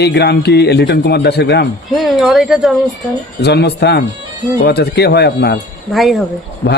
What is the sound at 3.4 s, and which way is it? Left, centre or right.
A man's voice, left.